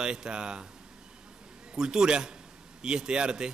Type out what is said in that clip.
Esta cultura y este arte.